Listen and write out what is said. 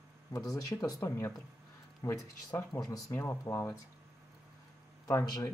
Водозащита 100 метров. В этих часах можно смело плавать. Также